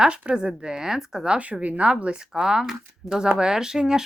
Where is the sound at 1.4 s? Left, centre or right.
Right.